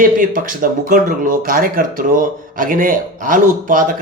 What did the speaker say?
BJP ಪಕ್ಷದ ಮುಖಂಡರುಗಳು, ಕಾರ್ಯಕರ್ತರು, ಹಾಗೆಯೇ ಹಾಲು ಉತ್ಪಾದಕ.